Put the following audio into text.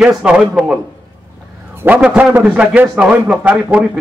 Gas na oil bilong ol. Wanpela taim bai dispela gas na oil bilong Tari-Pori.